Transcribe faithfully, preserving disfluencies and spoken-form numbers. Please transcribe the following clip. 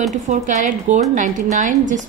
Twenty four carat gold ninety nine, जिस।